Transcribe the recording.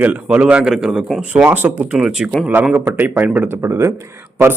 வலுவாக இருக்கிறதுக்கும் சுவாச புத்துணர்ச்சிக்கும் லவங்கப்பட்டை பயன்படுத்தப்படுது.